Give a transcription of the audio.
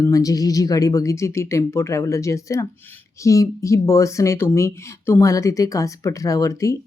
म्हणजे ही जी गाडी बघितली ती टेम्पो ट्रॅव्हलर जी असते ना, ही बसने तुम्हाला तिथे कास पठारावरती.